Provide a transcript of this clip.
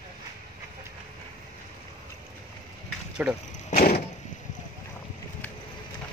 చూడు.